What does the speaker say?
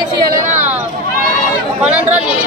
12 ரூபா.